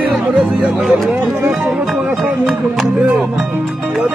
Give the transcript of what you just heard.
Por eso ya.